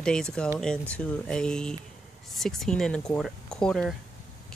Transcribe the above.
Days ago into a 16 1/4.